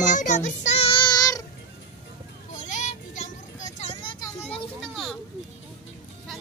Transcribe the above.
Udah besar. Boleh dicampur ke sana, sananya setengah.